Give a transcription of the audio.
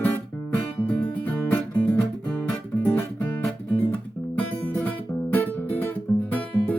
(no speech)